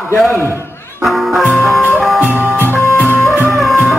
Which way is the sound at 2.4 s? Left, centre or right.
Right.